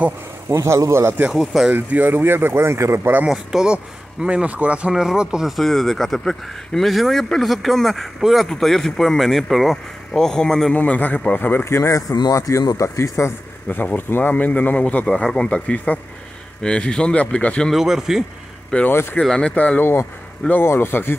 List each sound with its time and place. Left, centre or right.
0.5 s speech: right
1.3 s speech: centre
1.7 s speech: right
3.3 s a man's voice: centre
5.6 s speech: centre
10.7 s a man's voice: left
11.6 s speech: left
13.7 s a man's voice: left
17.6 s speech: centre
18.9 s speech: left
19.2 s a man's voice: centre
19.8 s speech: left